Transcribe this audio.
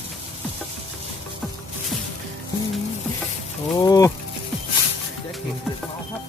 โอ้ แจ็คเก็ตเมาครับ